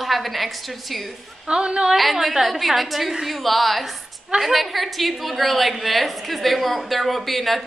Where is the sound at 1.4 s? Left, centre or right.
Right.